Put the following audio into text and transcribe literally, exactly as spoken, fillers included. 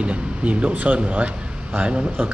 Này, nhìn độ sơn của nó này. Đấy, nó ở.